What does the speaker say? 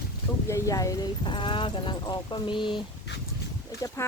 ลูกใหญ่ ๆ เลยค่ะกำลังออกก็มี เดี๋ยวจะพา